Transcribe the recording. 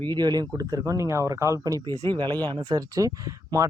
வீடியோலையும் கொடுத்துருக்கோம். நீங்கள் அவரை கால் பண்ணி பேசி விலையை அனுசரித்து.